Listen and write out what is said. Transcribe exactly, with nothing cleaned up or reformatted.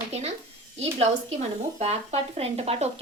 ఓకేనా? ఈ బ్లౌజ్కి మనము back part, front part.